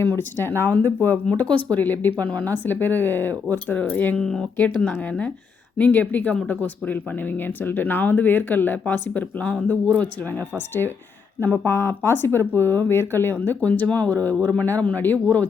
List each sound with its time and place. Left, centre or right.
0.0 s speech: left
1.5 s speech: left
1.8 s speech: left
5.7 s speech: left
11.3 s speech: left
13.3 s speech: left